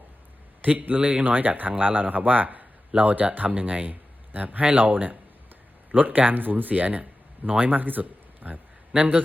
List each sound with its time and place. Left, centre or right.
0.6 s speech: right